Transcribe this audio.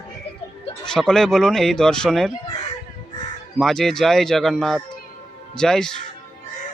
সকলেই বলুন এই দর্শনের মাঝে জয় জগন্নাথ, জয়।